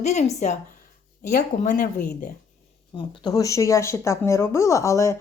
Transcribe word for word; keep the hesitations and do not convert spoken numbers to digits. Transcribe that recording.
Дивимося, як у мене вийде. От, того, що я ще так не робила, але.